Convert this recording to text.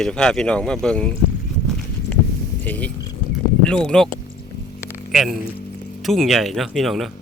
จะพาพี่น้องมาเบิง ไอ้ ลูกนก แอ่น ทุ่งใหญ่เนาะพี่น้องเนาะ